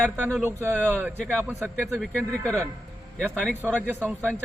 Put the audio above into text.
अर्थानं जे काय आपण सत्तेचं विकेंद्रीकरण या स्थानिक स्वराज्य संस्थांच्या.